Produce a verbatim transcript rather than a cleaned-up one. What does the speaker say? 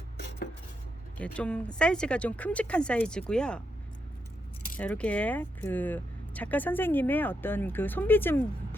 이게 좀 사이즈가 좀 큼직한 사이즈고요. 자, 이렇게 그 작가 선생님의 어떤 그 손빚음.